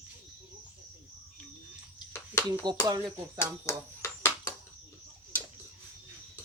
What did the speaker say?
กินกบก่อนเลยกบสามตัว